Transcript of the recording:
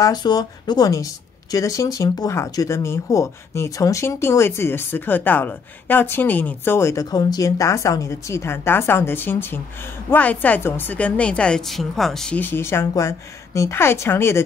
说，如果你觉得心情不好，觉得迷惑，你重新定位自己的时刻到了，要清理你周围的空间，打扫你的祭坛，打扫你的心情。外在总是跟内在的情况息息相关，你太强烈的。